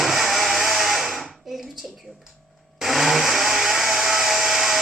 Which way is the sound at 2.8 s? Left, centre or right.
Centre.